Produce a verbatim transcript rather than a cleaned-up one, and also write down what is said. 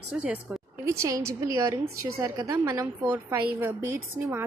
చేసుకోవచ్చు. ఇవి changeable ear rings చూసారు కదా, మనం ఫోర్ ఫైవ్ బీడ్స్ని.